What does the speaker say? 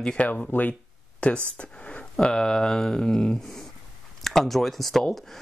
You have latest Android installed.